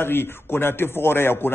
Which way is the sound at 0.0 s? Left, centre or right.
Left.